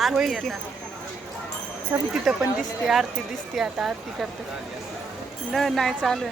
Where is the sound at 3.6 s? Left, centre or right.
Centre.